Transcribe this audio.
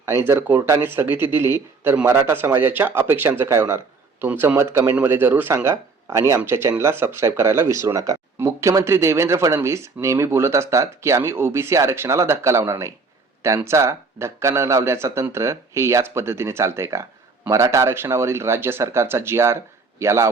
आणि जर कोर्टाने स्थगिती दिली तर मराठा समाजाच्या अपेक्षांचं काय होणार? तुमचं मत कमेंटमध्ये जरूर सांगा आणि आमच्या चॅनलला सबस्क्राईब करायला विसरू नका. मुख्यमंत्री देवेंद्र फडणवीस नेहमी बोलत असतात की आम्ही ओबीसी आरक्षणाला धक्का लावणार नाही. त्यांचा धक्का न लावण्याचा तंत्र हे याच पद्धतीने चालतंय का? मराठा आरक्षणावरील राज्य सरकारचा GR याला.